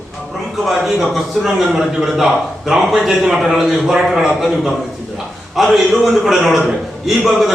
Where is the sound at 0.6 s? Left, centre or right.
Centre.